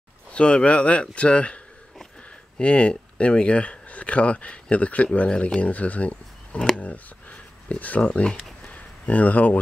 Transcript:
Sorry about that. Yeah, there we go. The car, yeah, the clip ran out again, so I think yeah, it's a bit slightly. Yeah, the hole was.